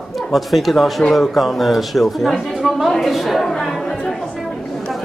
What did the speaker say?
Wat vind je daar zo leuk aan, Sylvia? Het romantische.